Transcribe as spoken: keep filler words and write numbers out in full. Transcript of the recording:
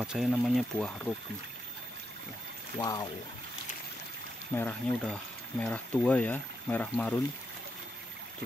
Saya namanya buah rum. Wow, merahnya udah merah tua ya, merah marun.